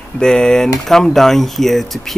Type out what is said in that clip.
Then come down here to